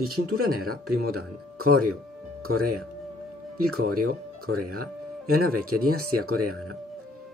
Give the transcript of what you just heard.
Di cintura nera primo dan. Koryo, Corea. Il Koryo, Corea, è una vecchia dinastia coreana.